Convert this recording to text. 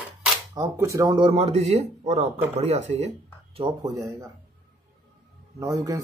आप कुछ राउंड और मार दीजिए और आपका बढ़िया से ये चॉप हो जाएगा। Now you can.